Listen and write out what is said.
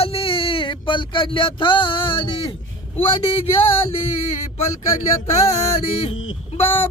गेली पलकडल्या थाडी, वडी गेली पलकडल्या थाडी.